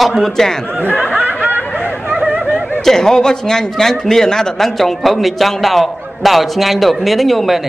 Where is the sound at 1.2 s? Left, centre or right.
Right.